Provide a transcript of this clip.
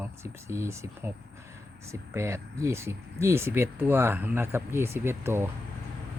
14 16 18 20 21 ตัวนะครับ 21 ตัว